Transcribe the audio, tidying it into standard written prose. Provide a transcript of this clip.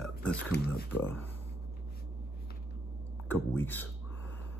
That's coming up a couple weeks.